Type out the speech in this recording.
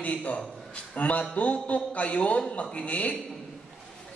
Dito, matuto kayong makinig.